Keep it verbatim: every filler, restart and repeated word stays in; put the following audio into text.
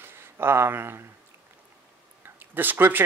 um, description.